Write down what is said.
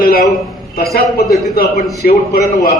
आहोत, तशाच पद्धतीचं आपण शेवटपर्यंत.